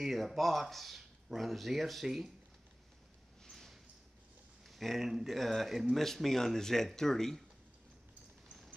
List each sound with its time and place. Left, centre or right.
0.0 s speech: centre
3.4 s a sound: centre
5.1 s speech: centre